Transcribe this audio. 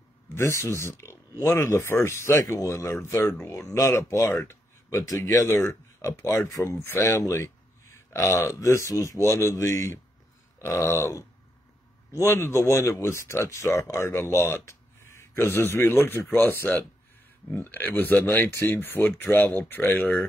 This was one of the first, second one or third one, not apart, but together apart from family. This was one of the one that was touched our heart a lot. Because as we looked across that, it was a 19-foot travel trailer.